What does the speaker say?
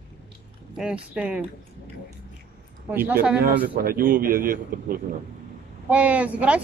Pues no sabemos. Impermeable para lluvias y eso te puedo. Pues gracias.